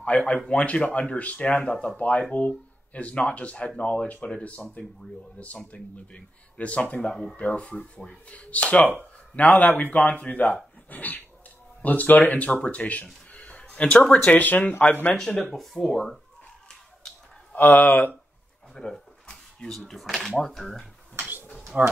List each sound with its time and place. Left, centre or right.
0.0 s speech: left
5.7 s a man's voice: left
10.9 s dog: left
11.8 s speech: left
14.3 s a man's voice: left
15.1 s speech: centre
15.5 s speech: centre
17.6 s a man's voice: left
18.8 s speech: centre
21.2 s a sound: right
21.7 s speech: right